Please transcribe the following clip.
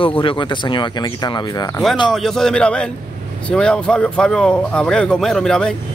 ¿Qué ocurrió con este señor a quien le quitan la vida anoche? Bueno, yo soy de Mirabel. Sí, me llamo Fabio Abreu Gomero, Mirabel.